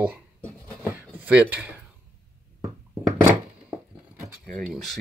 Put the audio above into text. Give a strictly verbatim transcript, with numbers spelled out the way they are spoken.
Fit. Yeah, you can see.